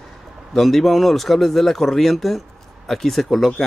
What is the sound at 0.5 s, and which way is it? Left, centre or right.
A man's voice, centre.